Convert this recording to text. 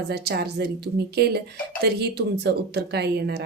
4 जरी तुम्ही केलं तरीही तुमचं उत्तर काय येणार?